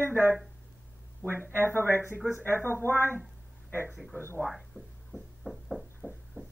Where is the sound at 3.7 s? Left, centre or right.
Left.